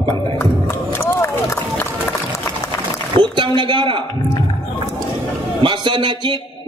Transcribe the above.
Pantai. Hutang negara. Masa Najib.